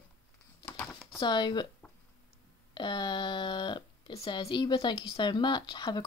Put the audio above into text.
So it says, Eva, thank you so much. Have a